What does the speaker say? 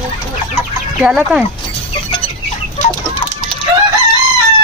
क्या लगा है?